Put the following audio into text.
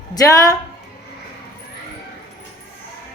જ.